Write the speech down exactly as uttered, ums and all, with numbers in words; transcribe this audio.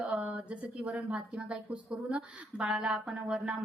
जसं की वरण भात किंवा काही कुस्करून बाळाला आपण वरणा.